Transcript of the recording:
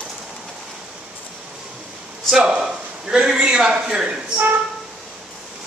So, you're going to be reading about the Puritans.